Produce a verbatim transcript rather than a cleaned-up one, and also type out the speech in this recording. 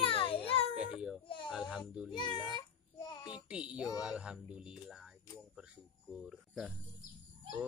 Akeh yo alhamdulillah. Titik yo alhamdulillah, iku wong bersyukur. Oh.